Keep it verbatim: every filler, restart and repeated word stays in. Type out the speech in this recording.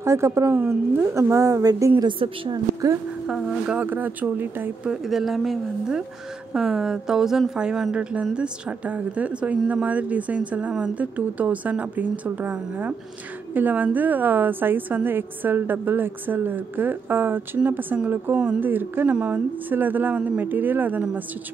அதுக்கப்புறம் வந்து நம்ம வெட்டிங் ரிசப்ஷனுக்கு காக்ரா சோலி டைப்பு இதெல்லாமே வந்து தௌசண்ட் ஃபைவ் ஹண்ட்ரட்லேருந்து ஸ்டார்ட் ஆகுது. ஸோ இந்த மாதிரி டிசைன்ஸ் எல்லாம் வந்து டூ தௌசண்ட் அப்படின்னு சொல்கிறாங்க. இதில் வந்து சைஸ் வந்து XL, double XL இருக்குது. சின்ன பசங்களுக்கும் வந்து இருக்குது. நம்ம வந்து சில இதெல்லாம் வந்து மெட்டீரியல் அதை நம்ம ஸ்டிச்.